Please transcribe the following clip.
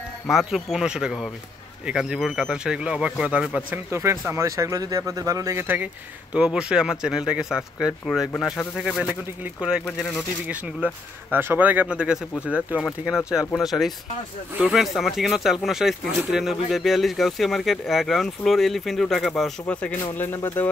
মাত্র 1500 টাকা হবে এই কাঞ্জিভরম কাতান শাড়িগুলো অবাক করা দামে পাচ্ছেন। তো ফ্রেন্ডস, আমার এই শাড়িগুলো যদি আপনাদের ভালো লেগে থাকে তো অবশ্যই আমার চ্যানেলটাকে সাবস্ক্রাইব করে রাখবেন, আর সাথে থেকে বেল আইকনটি ক্লিক করে রাখবেন যেন নোটিফিকেশনগুলো সবার আগে আপনাদের কাছে পৌঁছে যায়। তো আমার ঠিকানা হচ্ছে আলপনা শাড়িজ। তো ফ্রেন্ডস, আমার ঠিকানা হচ্ছে আলপনা sarees, 393/42 Gausia market, ground floor, Elephant Road, Dhaka 1205। এখানে অনলাইন নাম্বার দেওয়া।